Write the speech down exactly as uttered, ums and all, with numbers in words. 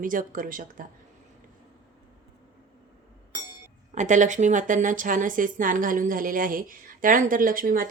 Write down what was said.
जप करू शकता. आता लक्ष्मी मातांना छान असे स्नान घालून झालेले आहे. त्यानंतर लक्ष्मी माता.